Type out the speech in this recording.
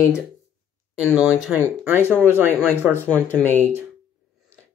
In a long time. Eyesore was like my first one to make.